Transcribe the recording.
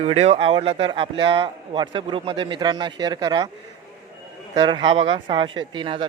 Video आवडला तर आपल्या व्हॉट्सअप ग्रुपमध्ये मित्रांना शेअर करा. तर हा बघा, 600 3000.